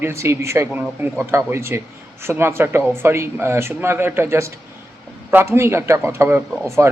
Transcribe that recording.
সেই বিষয়ে কোনো রকম কথা হয়েছে, শুধুমাত্র একটা অফারই, শুধুমাত্র একটা জাস্ট প্রাথমিক একটা কথা অফার।